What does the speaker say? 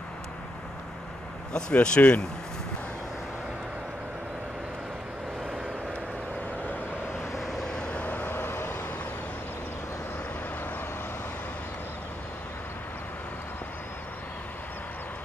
Das wäre schön.